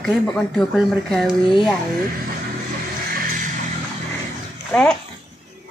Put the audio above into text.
Gawe mbok kon dobel mergawe ae. Lek.